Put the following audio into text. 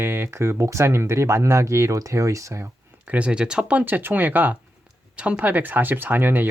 그 목사님들이 만나기로 되어 있어요. 그래서 이제 첫 번째 총회가 1844년에